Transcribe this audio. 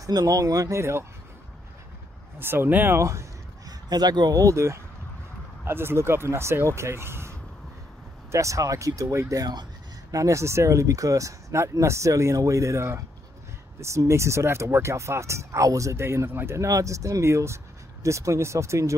In the long run, it helped. And so now, as I grow older, I just look up and I say, okay, that's how I keep the weight down. Not necessarily in a way that this makes it so that I have to work out 5 hours a day or nothing like that. No, just the meals. Discipline yourself to enjoy.